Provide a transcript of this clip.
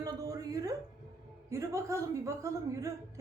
Doğru yürü. Yürü bakalım, bir bakalım yürü.